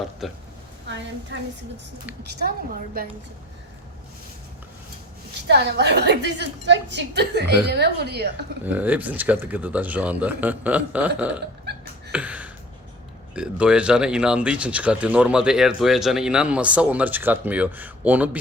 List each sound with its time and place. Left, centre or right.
0.2 s speech: centre
0.9 s a sound: right
5.5 s a woman's voice: right
8.6 s speech: centre
12.1 s speech: centre